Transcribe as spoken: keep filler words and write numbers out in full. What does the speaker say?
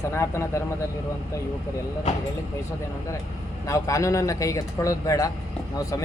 ಸನಾತನ ಧರ್ಮದಲ್ಲಿರುವಂಥ ಯುವಕರು ಎಲ್ಲರಿಗೂ ಹೇಳಲಿಕ್ಕೆ ಬಯಸೋದೇನು ಅಂದರೆ, ನಾವು ಕಾನೂನನ್ನು ಕೈಗೆತ್ಕೊಳ್ಳೋದು ಬೇಡ. ನಾವು.